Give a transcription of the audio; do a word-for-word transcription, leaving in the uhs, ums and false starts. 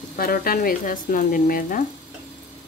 పరోటాను వేసేస్తున్నాను దీని మీద.